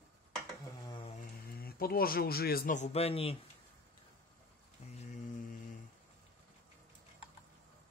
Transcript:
Podłoże użyję znowu Beni.